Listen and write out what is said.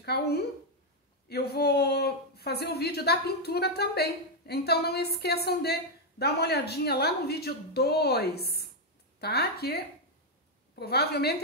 K1, eu vou fazer o vídeo da pintura também. Então, não esqueçam de dar uma olhadinha lá no vídeo 2, tá? Que provavelmente